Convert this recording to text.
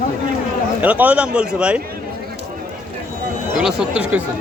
এগুলো কত দাম বলছে ভাই? এগুলো 36 কইছে।